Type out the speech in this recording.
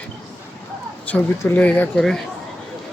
ছবি তুলে ইয়া করে।